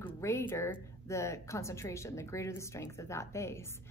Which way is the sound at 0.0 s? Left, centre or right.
Centre.